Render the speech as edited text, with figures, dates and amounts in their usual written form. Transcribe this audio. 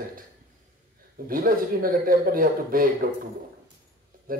Village, if you make a temple, you have to beg door to door. Then